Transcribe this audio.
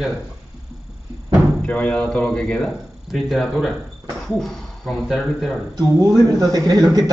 Queda. Que vaya a dar todo lo que queda. Literatura. Uf. Comentario literario. ¿Tú de verdad te crees lo que estás